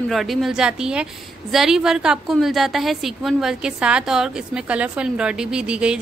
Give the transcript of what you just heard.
Embroidery मिल जाती है, जरी work आपको मिल जाता है सीक्वेंस वर्क के साथ और इसमें कलरफुल एम्ब्रॉयडरी भी दी गई है।